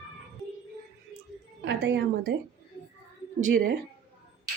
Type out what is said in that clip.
आता यामध्ये जिरे.